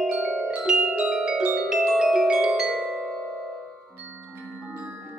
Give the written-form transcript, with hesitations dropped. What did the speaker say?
(no speech)